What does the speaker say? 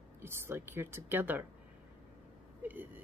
It's like you're together.